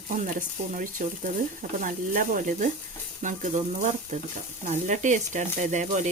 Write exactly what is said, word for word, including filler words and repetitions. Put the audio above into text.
ഒന്നര സ്പൂൺ ഒഴിച്ചു കൊടുത്തത്. അപ്പോൾ നല്ല പോലെ ഇത് നമുക്കിതൊന്ന് വറുത്തെടുക്കാം. നല്ല ടേസ്റ്റാണ് കേട്ടോ ഇതേപോലെ.